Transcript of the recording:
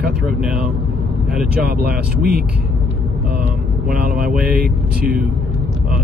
Cutthroat now. I had a job last week, went out of my way to